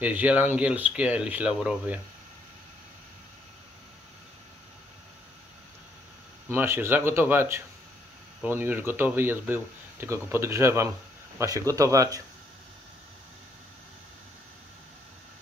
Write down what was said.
Ziele angielskie, liść laurowy. Ma się zagotować, bo on już gotowy jest był, tylko go podgrzewam. Ma się gotować.